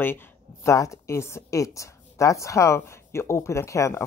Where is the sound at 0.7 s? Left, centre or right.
Left.